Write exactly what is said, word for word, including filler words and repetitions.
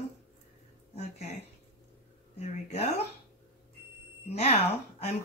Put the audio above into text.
Okay, there we go. Now I'm